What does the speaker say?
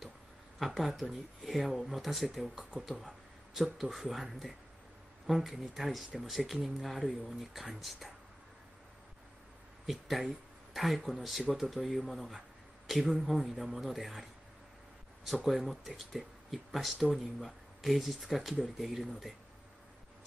とアパートに部屋を持たせておくことはちょっと不安で、本家に対しても責任があるように感じた。一体妙子の仕事というものが気分本位のものであり、そこへ持ってきて一発当人は芸術家気取りでいるので。